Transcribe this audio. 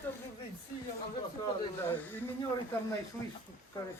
Там вже сіяли, пахали, да. І міньори там знайшли, що, каже,